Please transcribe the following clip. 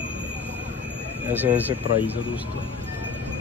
ऐसे ऐसे प्राइस है दोस्तों।